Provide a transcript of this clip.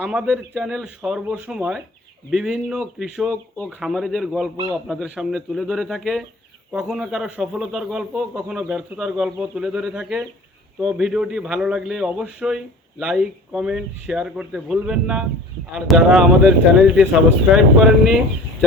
আমাদের চ্যানেল সর্বসময় বিভিন্ন কৃষক ও খামারিদের গল্প আপনাদের সামনে তুলে ধরে থাকে। কখনো কারো সফলতার গল্প, কখনো ব্যর্থতার গল্প তুলে ধরে থাকে। তো ভিডিওটি ভালো লাগলে অবশ্যই like, comment, share করতে ভুলবেন না। আর যারা আমাদের চ্যানেলটি সাবস্ক্রাইব করেননি,